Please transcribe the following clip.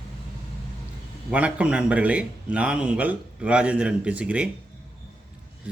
வணக்கம் நண்பர்களே, நான் உங்கள் ராஜேந்திரன் பேசுகிறேன்.